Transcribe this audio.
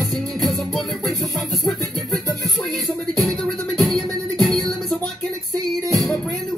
Singing 'cause I'm running rings around this rivet, the rhythm is swinging. Somebody give me the rhythm and give me a minute and give me a limit so I can exceed it. My brand new.